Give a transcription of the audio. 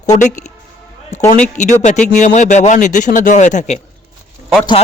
Chronic idiopathic নিরাময়ে ব্যবহার নির্দেশনা দেওয়া হয়ে থাকে। অর্থাৎ।